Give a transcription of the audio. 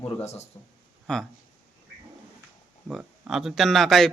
मुरघास असतो. हां, बरं. अजून त्यांना काय?